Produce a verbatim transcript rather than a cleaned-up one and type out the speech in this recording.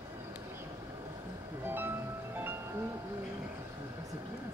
Oui, oui, oui. C'est bien.